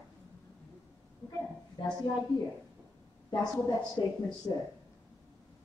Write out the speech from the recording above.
Okay, that's the idea. That's what that statement said.